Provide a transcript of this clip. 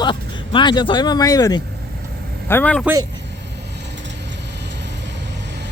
มาจะถอยมาไหมแบบนี้ ถอยมาลูกพี่